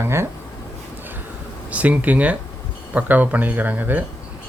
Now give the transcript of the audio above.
சிங்க்குங்க பக்காவாக பண்ணியிருக்கிறாங்க இது.